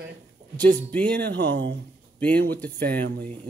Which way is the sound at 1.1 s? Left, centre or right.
Right.